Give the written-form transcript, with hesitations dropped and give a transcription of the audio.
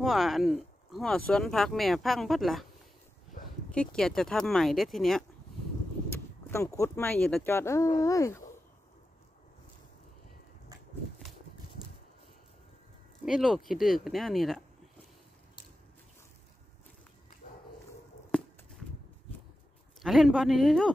ฮั้วสวนผักแม่พังเบิดล่ะ ขี้เกียจจะทำใหม่เด้ทีเนี้ย ก็ต้องขุดใหม่อีกละจอดเอ้ย มีลูกขี้ดื้อกันแนวนี้ล่ะ อ่ะ เล่นบอลนี่เร็ว